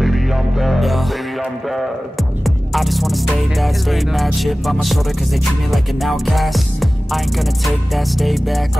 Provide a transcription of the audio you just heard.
Baby, I'm bad. Yeah. Baby, I'm bad. I just wanna stay bad, stay mad, chip on my shoulder 'cause they treat me like an outcast. I ain't gonna take that, stay back.